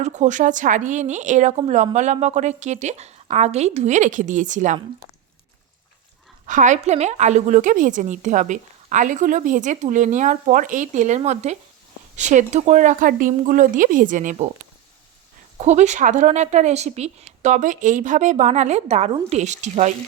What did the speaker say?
খোসা ছাড়িয়ে নিয়ে এরকম লম্বা লম্বা করে কেটে আগেই ধুয়ে রেখে দিয়েছিলাম। হাই ফ্লেমে আলুগুলোকে ভেজে নিতে হবে। আলুগুলো ভেজে তুলে নেওয়ার পর এই তেলের মধ্যে সেদ্ধ করে রাখা ডিমগুলো দিয়ে ভেজে নেব। খুবই সাধারণ একটা রেসিপি, তবে এইভাবে বানালে দারুণ টেস্টি হয়।